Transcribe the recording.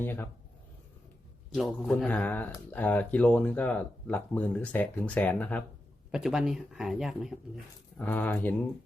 นี้ครับ โลประมาณ ค้นหากิโลนึงก็หลักหมื่นหรือแสนถึงแสนนะครับ ปัจจุบันนี้หายากไหมครับ เห็น